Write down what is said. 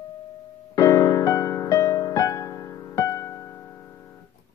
(no speech)